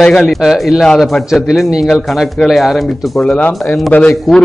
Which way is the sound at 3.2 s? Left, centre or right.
Centre.